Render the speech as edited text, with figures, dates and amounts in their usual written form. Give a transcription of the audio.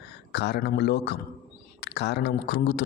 కారణము లోకం, కారణం కృంగుతున్న.